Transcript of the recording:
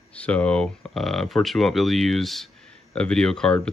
So unfortunately we won't be able to use a video card, but